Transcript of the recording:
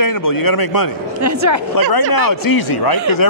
Sustainable, you got to make money. That's right. Like right now, it's easy, right? Because